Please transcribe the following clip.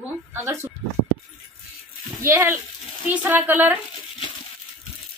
अगर ये है तीसरा कलर।